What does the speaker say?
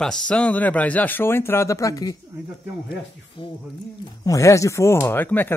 Passando, né, Braz? E achou a entrada para aqui. Ainda tem um resto de forro ainda. Um resto de forro. Olha como é que